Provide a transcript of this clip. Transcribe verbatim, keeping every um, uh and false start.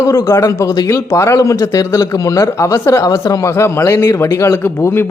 குரு garden பகுதியில் பாராளுமன்ற தேர்தலுக்கு முன்னர் அவசர அவசரமாக மழைநீர் வடிகாலுக்கு பூமி.